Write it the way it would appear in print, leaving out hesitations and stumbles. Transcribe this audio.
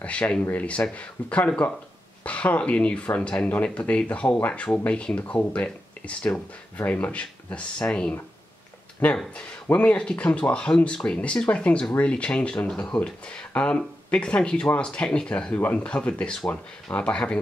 A shame, really. So we've kind of got partly a new front end on it, but the whole actual making the call bit is still very much the same. Now, when we actually come to our home screen, this is where things have really changed under the hood. Big thank you to Ars Technica, who uncovered this one by having a